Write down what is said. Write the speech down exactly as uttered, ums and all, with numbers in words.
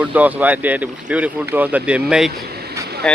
Doors right there, the beautiful doors that they make.